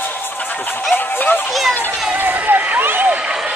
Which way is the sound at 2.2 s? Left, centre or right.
Right.